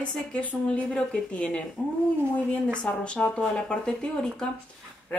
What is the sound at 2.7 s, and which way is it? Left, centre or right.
A woman's voice, left.